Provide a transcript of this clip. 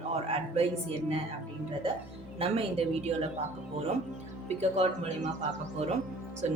R advice என்ன அப்படின்றத நம்ம இந்த வீடியோவில் பார்க்க போகிறோம். பிக்ககார்ட் மூலயமா பார்க்க போகிறோம். ஸோ